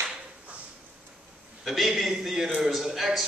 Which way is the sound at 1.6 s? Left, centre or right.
Centre.